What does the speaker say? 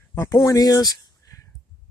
My point is,